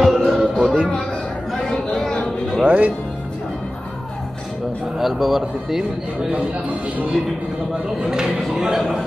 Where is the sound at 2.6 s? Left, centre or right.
Right.